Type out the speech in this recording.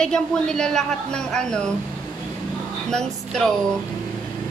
Lagyan po nila lahat ng ano, ng straw.